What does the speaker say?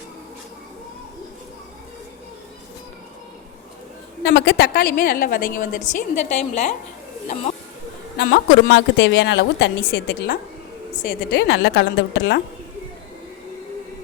நமக்கு தக்காளியுமே நல்லா வதங்கி வந்துடுச்சு. இந்த டைமில் நம்ம குருமாவுக்கு தேவையான அளவு தண்ணி சேர்த்துக்கலாம். சேர்த்துட்டு நல்லா கலந்து விட்டுடலாம்.